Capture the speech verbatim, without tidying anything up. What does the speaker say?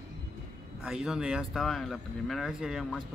Ahí donde ya estaba la primera vez ya había más.